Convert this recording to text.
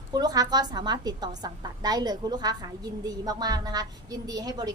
คุณลูกค้าก็สามารถติดต่อสั่งตัดได้เลย คุณลูกค้าขายินดีมากๆนะคะ ยินดีให้บริ